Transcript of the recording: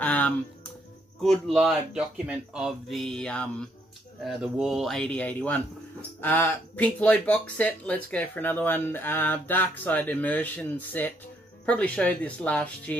Good live document of the Wall 8081. Pink Floyd box set. Let's go for another one. Dark Side Immersion set. Probably showed this last year.